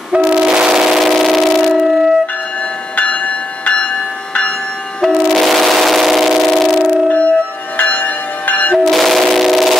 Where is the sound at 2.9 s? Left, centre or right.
Left.